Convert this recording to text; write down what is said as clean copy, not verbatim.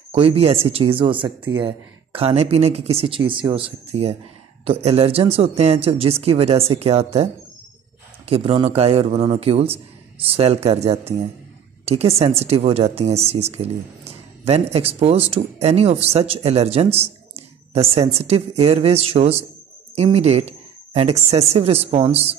कोई भी ऐसी चीज़ हो सकती है, खाने पीने की किसी चीज़ से हो सकती है। तो एलर्जेंस होते हैं जिसकी वजह से क्या होता है कि ब्रोनोकाई और ब्रोनोक्यूल्स स्वेल कर जाती हैं, ठीक है, सेंसिटिव हो जाती हैं इस चीज़ के लिए। When expose to any of such allergens the sensitive airways shows immediate and excessive response।